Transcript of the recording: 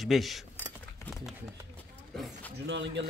5. 75. Juni olingan.